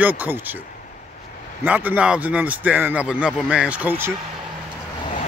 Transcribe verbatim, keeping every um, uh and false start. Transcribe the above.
Your culture. Not the knowledge and understanding of another man's culture.